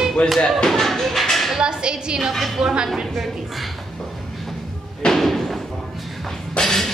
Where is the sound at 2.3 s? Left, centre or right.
Centre.